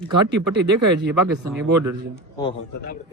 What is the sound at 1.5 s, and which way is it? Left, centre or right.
Speech, centre.